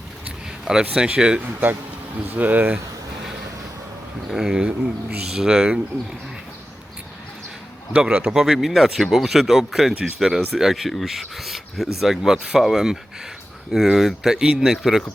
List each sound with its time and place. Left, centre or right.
0.6 s speech: centre
2.1 s speech: right
4.3 s speech: centre
7.9 s speech: centre
8.3 s speech: centre